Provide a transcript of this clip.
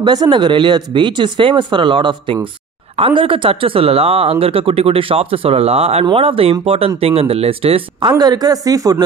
Besant Nagar Elliot's Beach is famous for a lot of things. அங்கே இருக்க சர்ச்சை சொல்லலாம், அங்கே இருக்க குட்டி குட்டி ஷாப்ஸை சொல்லலாம். And one of the important thing இந்த லிஸ்ட் is அங்கே இருக்கிற சீ ஃபுட்னு.